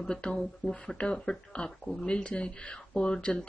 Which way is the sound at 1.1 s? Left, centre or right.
Centre.